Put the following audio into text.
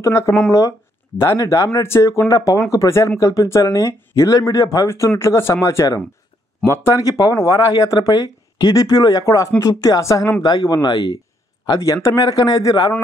క్రమంలో దాన్ని డామినేట్ చేయకుండా పవన్కు ప్రచారం కల్పించాలని ఎల్లో మీడియా భావిస్తున్నట్లుగా సమాచారం. మొత్తానికి పవన్ వారాహియాత్రపై టీడీపీలో ఎక్కడో అసంతృప్తి, అసహనం దాగి ఉన్నాయి. అది ఎంత మేరకనేది రానున్న